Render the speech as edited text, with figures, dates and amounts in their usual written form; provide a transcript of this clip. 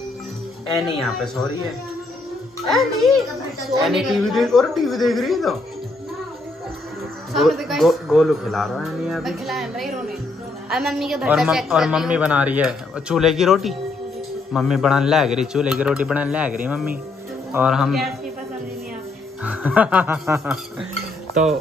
Any यहाँ पे सो रही है। एनी टीवी देख, और टीवी देख रही है तो गोलू खिला रहा है एनी अभी। और मम्मी बना रही है चूल्हे की रोटी। मम्मी बनाने लग रही, चूल्हे की रोटी बनाने लग रही मम्मी। और हम गैस की पसंद ही नहीं आती। तो।